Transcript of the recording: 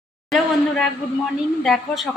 Hello বন্ধুরা, good morning. দেখো।